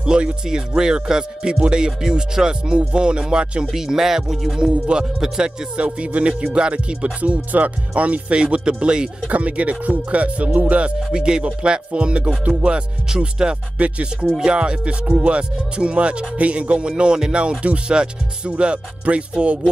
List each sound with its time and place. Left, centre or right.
0.0 s speech: right
3.6 s speech: centre
4.6 s speech: right
9.3 s music: right
11.1 s speech: right
14.6 s speech: right